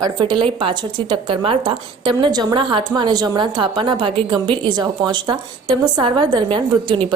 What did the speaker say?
અડફેટે લઈ પાછળથી ટક્કર મારતા તેમને જમણા હાથમાં અને જમણા થાપાના ભાગે ગંભીર ઈજાઓ પહોંચતા તેમનું સારવાર દરમિયાન મૃત્યુ નિપજ્યું.